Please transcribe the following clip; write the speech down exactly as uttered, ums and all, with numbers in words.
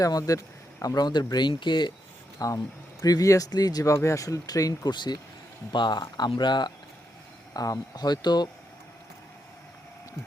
আমাদের আমরা আমাদের ব্রেইনকে প্রিভিয়াসলি যেভাবে আসলে ট্রেন করছি বা আমরা আম, হয়তো।